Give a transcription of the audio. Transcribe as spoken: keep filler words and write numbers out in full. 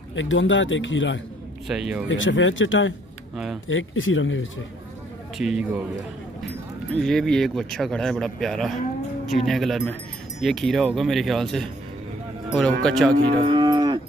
एक दोंदा है तो एक खीरा है। सही हो गया। एक सफ़ेद चिट्टा है, हाँ। एक इसी रंग है। ठीक हो गया। ये भी एक बच्चा खड़ा है बड़ा प्यारा चीने कलर में, ये खीरा होगा मेरे ख्याल से, और वो कच्चा खीरा।